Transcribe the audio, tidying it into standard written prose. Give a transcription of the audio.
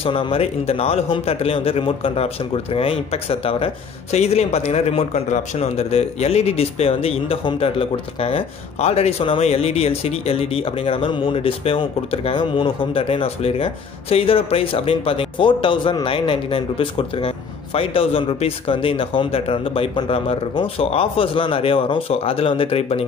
சொன்ன மாதிரி இந்த 4 ஹோம் தேட்டர்லேயும் வந்து remote control option கொடுத்துருக்காங்க இம்பெக்ஸை தவிர. ஸோ இதுலேயும் பார்த்தீங்கன்னா remote control option வந்துடுது. எல்இடி டிஸ்பிளே வந்து இந்த ஹோம் தேட்டரில் கொடுத்துருக்காங்க. ஆல்ரெடி சொன்ன மாதிரி LED, LCD, LED அப்படிங்கிற மாதிரி 3 டிஸ்பிளேவும் கொடுத்துருக்காங்க. 3 ஹோம் தேட்டரையும் நான் சொல்லியிருக்கேன். ஸோ இதோட ப்ரைஸ் அப்படின்னு பார்த்தீங்கன்னா 4999 ருபீஸ் கொடுத்துருக்காங்க. 5000 ருபீஸ்க்கு வந்து இந்த ஹோம் தேட்டர் வந்து பை பண்ணுற மாதிரி இருக்கும். ஸோ ஆஃபர்ஸ்லாம் நிறைய வரும். ஸோ அதில் வந்து ட்ரை பண்ணி.